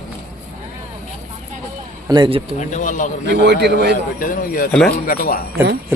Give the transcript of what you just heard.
అన్న, ఏం చెప్తున్నా? 1.25. అన్న?